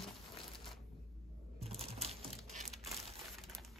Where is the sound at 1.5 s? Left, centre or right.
Centre.